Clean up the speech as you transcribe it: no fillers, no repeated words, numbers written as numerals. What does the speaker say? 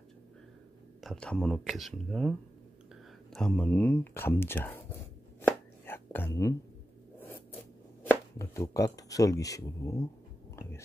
다 담아 놓겠습니다. 다음은 감자 약간 이것도 깍둑 썰기식으로 하겠습니다.